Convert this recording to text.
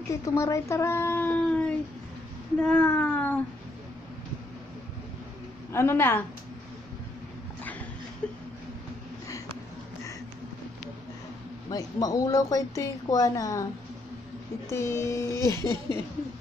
Tumaray-taray. Na. Ano na? May maulaw ka iti kuana. Iti.